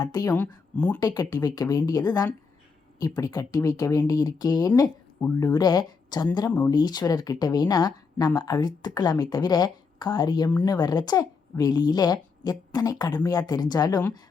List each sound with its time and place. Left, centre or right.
0.0 s speech: centre
0.4 s speech: centre
0.9 s speech: centre